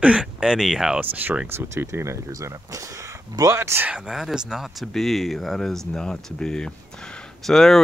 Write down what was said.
Any house shrinks with two teenagers in it. But that is not to be. That is not to be. So there.